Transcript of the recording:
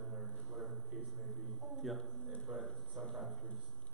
Or whatever the case may be. Yeah. But sometimes we just